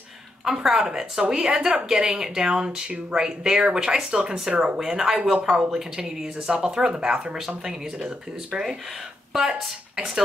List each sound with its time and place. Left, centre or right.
0.5 s speech: centre
4.7 s speech: centre
9.3 s speech: centre
9.9 s speech: centre